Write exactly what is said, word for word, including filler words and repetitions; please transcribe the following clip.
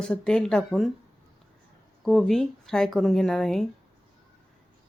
असं तेल टाकून कोबी फ्राय करून घेणार आहे.